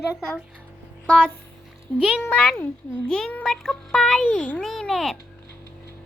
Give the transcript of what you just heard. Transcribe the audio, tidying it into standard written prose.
นะครับ ตอน ยิงมัน ยิงมันเข้าไป นี่แน่